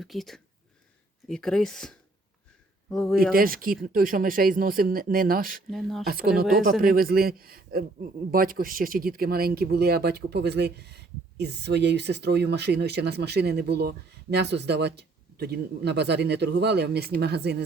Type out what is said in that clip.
Кіт. І крис ловили. І теж кіт, той, що мишей зносив, не наш, Не наш, а з Конотопа привезений. привезли. Батько ще дітки маленькі були, а батько повезли із своєю сестрою машиною, ще в нас машини не було. М'ясо здавати. Тоді на базарі не торгували, а в м'ясні магазини.